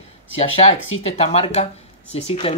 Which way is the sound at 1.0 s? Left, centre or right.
Left.